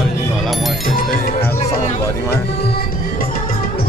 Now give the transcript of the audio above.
गरिदिनु होला। म यस्तै यस्तै आज साउनभरिमा।